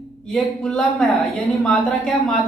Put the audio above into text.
ये कूलम है, यानी मात्रा क्या है?